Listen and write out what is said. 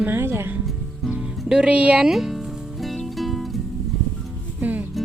มาจ้ะ ดูเรียน